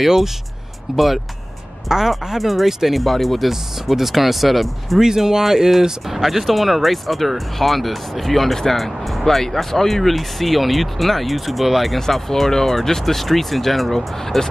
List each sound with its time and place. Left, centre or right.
0.0 s speech: centre
1.9 s speech: centre
2.3 s speech: centre
3.8 s speech: centre
5.0 s speech: centre
12.3 s speech: centre